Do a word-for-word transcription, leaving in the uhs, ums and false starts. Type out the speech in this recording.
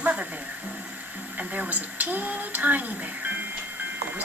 Mother Bear, and there was a teeny tiny bear who was